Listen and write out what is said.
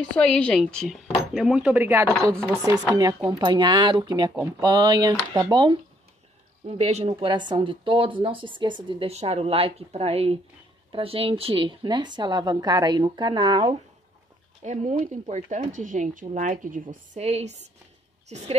Isso aí, gente. Meu muito obrigada a todos vocês que me acompanharam, que me acompanham, tá bom? Um beijo no coração de todos. Não se esqueça de deixar o like pra gente, né, se alavancar aí no canal. É muito importante, gente, o like de vocês. Se inscreva.